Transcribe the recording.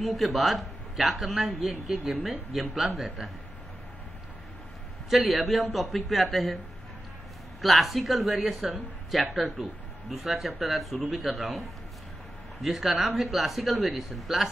Move के बाद क्या करना है, ये इनके गेम में गेम प्लान रहता है। चलिए अभी हम टॉपिक पे आते हैं, classical variation chapter 2, दूसरा चैप्टर आज शुरू भी कर रहा हूं, जिसका नाम है क्लासिकल वेरिएशन।